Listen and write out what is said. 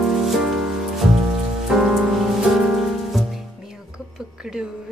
मियाँ को पकड़ो।